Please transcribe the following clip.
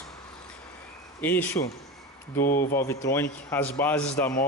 Eixo do Valvetronic, as bases da